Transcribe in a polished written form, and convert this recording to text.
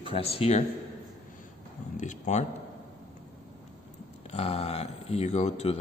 Press here on this part, you go to